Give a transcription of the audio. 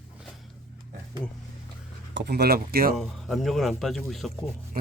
거품 발라볼게요. 압력은 안 빠지고 있었고.